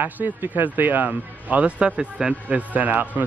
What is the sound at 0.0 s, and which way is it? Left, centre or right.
Speech, right.